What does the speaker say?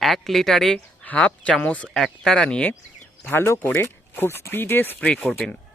1 লিটারে হাফ চামচ একতারা নিয়ে ভালো করে খুব স্পিডে স্প্রে করবেন।